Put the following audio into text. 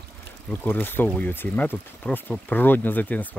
Використовую цей метод просто природньо з дитинства.